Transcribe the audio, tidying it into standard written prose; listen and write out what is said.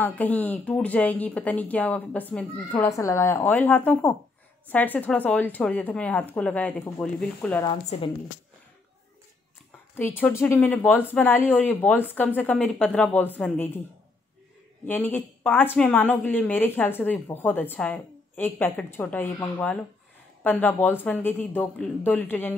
कहीं टूट जाएंगी, पता नहीं क्या हुआ। बस मैंने थोड़ा सा लगाया ऑयल हाथों को, साइड से थोड़ा सा ऑयल छोड़ दिया था, मैंने हाथ को लगाया, देखो गोली बिल्कुल आराम से बन गई। तो ये छोटी छोटी मैंने बॉल्स बना ली और ये बॉल्स कम से कम मेरी 15 बॉल्स बन गई थी, यानी कि 5 मेहमानों के लिए मेरे ख्याल से तो ये बहुत अच्छा है। एक पैकेट छोटा ये मंगवा लो, 15 बॉल्स बन गई थी, 2 लीटर यानी।